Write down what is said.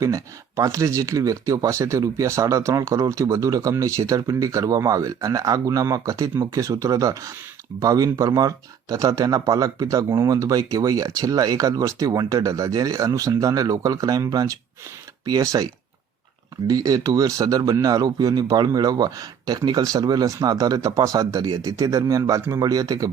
35 જેટલી વ્યક્તિઓ પાસેથી રૂપિયા 3.5 કરોડથી વધુ રકમની છેતરપિંડી કરવામાં આવેલ અને આ ગુનામાં કથિત મુખ્ય સૂત્રધાર ભાવિન પરમાર તથા તેના પાલક પિતા ગુણવંતભાઈ કેવૈયા છેલ્લા એકાદ વર્ષથી વોન્ટેડ હતા. જે અનુસંધાને local crime branch PSI DA Tuver સદર બંને આરોપીઓની ભાળ મેળવવા ટેકનિકલ સર્વેલન્સના આધારે તપાસ હાથ ધરી હતી. તે દરમિયાન બાતમી મળી હતી કે